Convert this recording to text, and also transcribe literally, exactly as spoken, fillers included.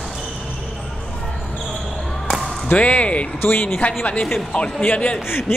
对，注意，你看你往那边跑了，你要你你。